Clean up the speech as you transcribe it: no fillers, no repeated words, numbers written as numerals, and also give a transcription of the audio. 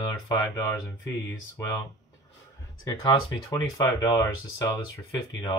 Another $5 in fees. Well, it's going to cost me $25 to sell this for $50.